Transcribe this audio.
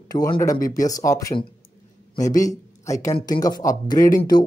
200 Mbps option. Maybe I can think of upgrading to